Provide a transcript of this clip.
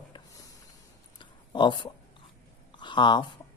Of half.